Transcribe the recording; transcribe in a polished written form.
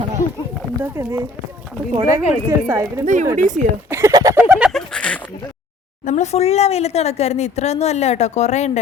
എന്തൊക്കെ? നമ്മൾ ഫുള്ളാ വെയിലത്ത് നടക്കുമായിരുന്നു. ഇത്രയൊന്നും അല്ല കേട്ടോ, കുറേ ഉണ്ട്.